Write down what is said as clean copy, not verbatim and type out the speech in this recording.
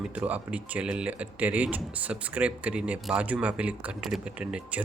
મિત્રો, આપણી ચેનલને અત્યારે જ સબસ્ક્રાઈબ કરીને બાજુમાં આપેલી ઘંટડી બટનને જરૂર.